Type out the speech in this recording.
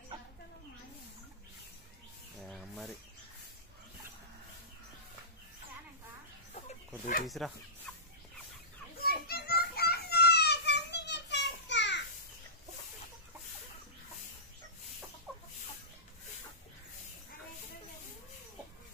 మరి కొద్దిగా తీసురా.